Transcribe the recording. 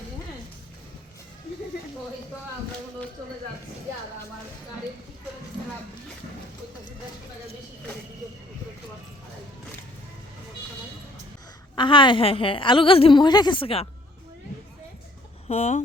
হ্যাঁ, ওই তো আমরা হলো চলে যাচ্ছি। আর আমার গাড়ির ঠিক করে দিচ্ছে রাব্বি, ওই কাছে 150 টাকা বেশি করে দিল, সমস্যা নাই। হ্যাঁ হ্যাঁ হ্যাঁ, আলু গাছ দিয়ে মরে গেছে গা। হ্যাঁ।